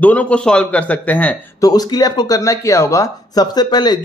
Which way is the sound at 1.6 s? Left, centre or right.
Left.